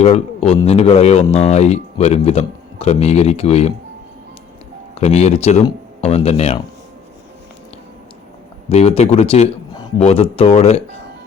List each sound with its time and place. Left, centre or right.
0.0 s speech: left
4.9 s speech: left
8.7 s speech: left